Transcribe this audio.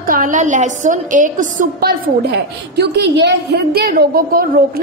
काला लहसुन एक सुपर फूड है क्योंकि यह हृदय रोगों को रोकने।